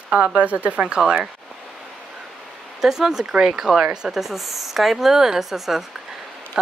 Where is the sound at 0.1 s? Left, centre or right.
Right.